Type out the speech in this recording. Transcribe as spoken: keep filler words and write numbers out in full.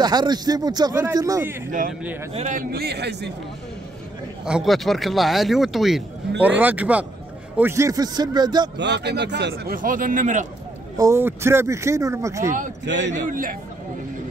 حرجتي وتسخرتي الله. لا مليح، راه المليح الزيتون. هو تبارك الله عالي وطويل والرقبة، واش داير في السن بعدا؟ باقي ما كسر. ويخوض النمرة. والترابي كاين ولا ما كاين؟ كاين واللعب.